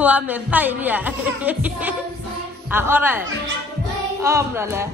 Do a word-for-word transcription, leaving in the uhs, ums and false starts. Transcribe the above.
ဝမဲတိုင်လျာအာအော်ရဲအော်မလာ။